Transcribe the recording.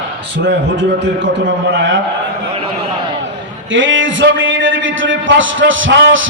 সূরা হুজুরাতের কত নম্বর আয়াত? এই জমিনের ভিতরে পাঁচটা শ্বাস।